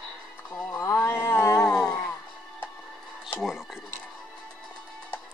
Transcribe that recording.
すごいな、ケル。